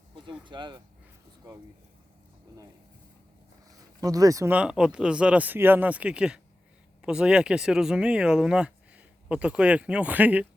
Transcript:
Позавчора пускав їх до неї. Ну дивись, вона от зараз я наскільки поза як я сі розумію, але вона отако як нюхає.